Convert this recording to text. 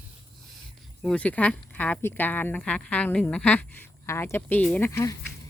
ดูสิคะขาพิการนะคะ ข้างหนึ่งนะคะ ขาจะปีนะคะ